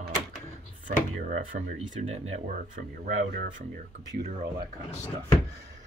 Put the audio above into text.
from your Ethernet network, from your router, from your computer, all that kind of stuff.